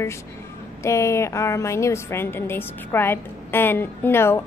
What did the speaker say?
They are my newest friend and they subscribe. And no,